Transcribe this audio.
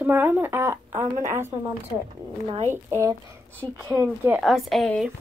Tomorrow I'm gonna ask my mom tonight if she can get us a